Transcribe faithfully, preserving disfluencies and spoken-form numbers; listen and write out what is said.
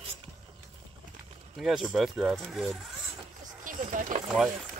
You guys are both grabbing good. Just keep a bucket near What? you.